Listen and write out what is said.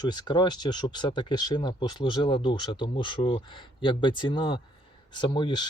Щось краще, щоб все-таки шина послужила довше, тому що якби ціна самої